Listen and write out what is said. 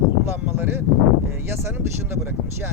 Kullanmaları yasanın dışında bırakılmış. Yani